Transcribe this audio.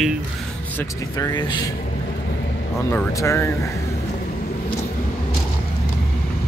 63-ish on the return.